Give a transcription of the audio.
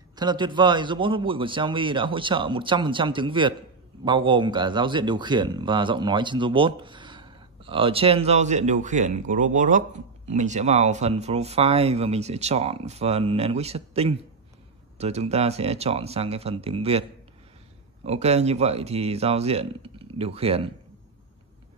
Thật là tuyệt vời, robot hút bụi của Xiaomi đã hỗ trợ 100% tiếng Việt, bao gồm cả giao diện điều khiển và giọng nói trên robot. Ở trên giao diện điều khiển của Roborock, mình sẽ vào phần Profile và mình sẽ chọn phần Language Setting. Rồi chúng ta sẽ chọn sang cái phần tiếng Việt. Ok, như vậy thì giao diện điều khiển.